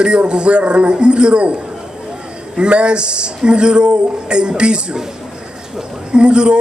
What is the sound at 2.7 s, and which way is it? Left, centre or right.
A man's voice, right.